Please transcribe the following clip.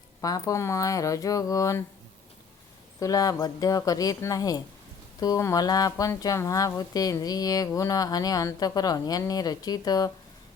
पापमय रजोगुण तुला बाध्य करीत नाही. तू मला पंचमहाभूते, इंद्रिये, गुण आणि अंतःकरण यांनी रचित.